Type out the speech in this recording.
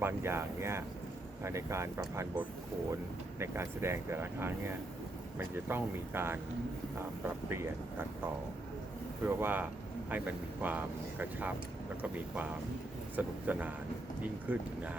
บางอย่างเนี่ย ในการประพันธ์บทโขนในการแสดงแต่ละครั้งเนี่ย มันจะต้องมีการ ปรับเปลี่ยนตัดต่อ เพื่อว่าให้มันมีความกระชับแล้วก็มีความสนุกสนานยิ่งขึ้นนะฮะ